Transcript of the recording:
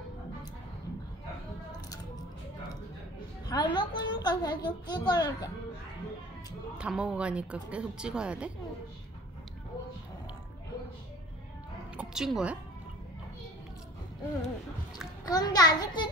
잘 먹으니까 계속 찍어야 돼. 다 먹어가니까 계속 찍어야 돼? 겁준 거야? 응. 그런데 아직도.